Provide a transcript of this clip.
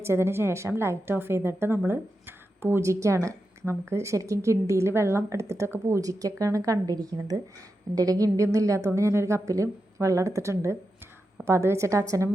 വെച്ചതിന് ശേഷം light of ചെയ്തിട്ട് നമ്മൾ പൂജിക്കുകയാണ്. നമുക്ക് ശരിക്കും കിണ്ടിയിൽ വെള്ളം എടുത്തിട്ടൊക്കെ പൂജിക്കൊക്കെയാണ് കണ്ടിരിക്കുന്നത്. എന്റെ കയ്യിൽ കിണ്ടിയൊന്നും ഇല്ലാത്തതുകൊണ്ട് ഞാനൊരു കപ്പിൽ വെള്ളം എടുത്തിട്ടുണ്ട്. അപ്പോൾ അത് വെച്ചിട്ട് അച്ഛനും.